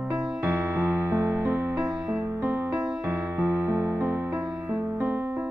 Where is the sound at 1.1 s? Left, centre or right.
Right.